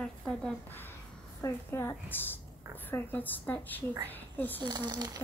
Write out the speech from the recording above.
Then forgets that she is in an.